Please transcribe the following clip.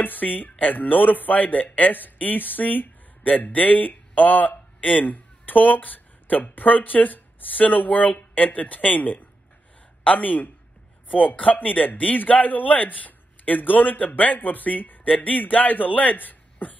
AMC has notified the SEC that they are in talks to purchase Cineworld Entertainment. I mean, for a company that these guys allege is going into bankruptcy, that these guys allege